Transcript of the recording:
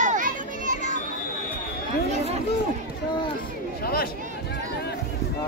शाबाश।